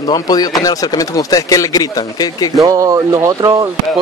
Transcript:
Han podido tener acercamiento con ustedes, ¿qué les gritan? No, nosotros